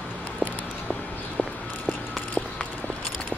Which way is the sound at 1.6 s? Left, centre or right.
Left.